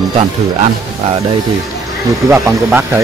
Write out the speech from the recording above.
Toàn thử ăn. Và ở đây thì như quý bà con cô bác thấy.